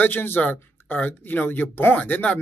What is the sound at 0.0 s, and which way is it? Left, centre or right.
Speech, left.